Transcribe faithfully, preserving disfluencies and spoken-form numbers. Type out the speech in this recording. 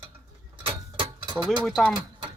Коли ви там.